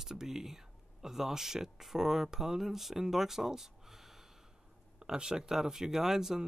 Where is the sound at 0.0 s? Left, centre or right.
Centre.